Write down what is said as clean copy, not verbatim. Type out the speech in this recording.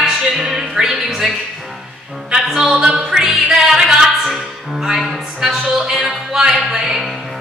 Action, pretty music. That's all the pretty that I got. I feel special in a quiet way.